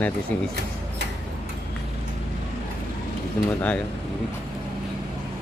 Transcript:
Natin si Mrs. Dito muna tayo.